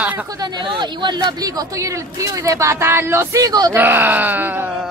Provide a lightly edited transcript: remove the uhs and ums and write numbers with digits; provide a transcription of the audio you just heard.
El JNO igual lo aplico, estoy en el frío y de patar lo sigo.